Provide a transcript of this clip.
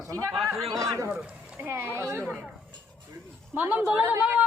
মামাম দোলা দে মামা।